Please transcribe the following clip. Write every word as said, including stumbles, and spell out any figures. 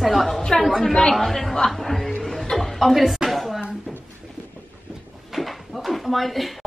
Say like transformation one. I'm gonna say this one. Oh, am I?